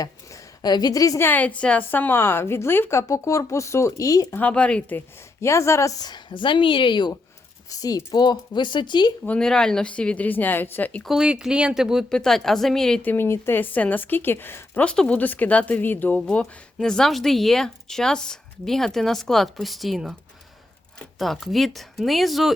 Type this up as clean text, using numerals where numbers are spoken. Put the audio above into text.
Відрізняється сама відливка по корпусу і габарити. Я зараз заміряю всі по висоті, вони реально всі відрізняються. І коли клієнти будуть питати, а заміряйте мені те се наскільки, просто буду скидати відео, бо не завжди є час бігати на склад постійно. Так, від низу.